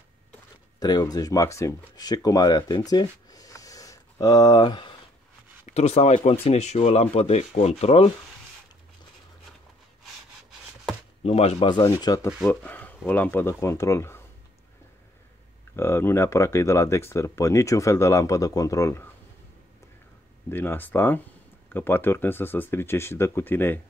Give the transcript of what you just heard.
380 maxim și cu mare atenție. Trusa mai conține și o lampă de control. Nu m-aș baza niciodată pe o lampă de control. Nu neapărat că e de la Dexter, pe niciun fel de lampă de control din asta, că poate oricând să se strice și dă cu tine.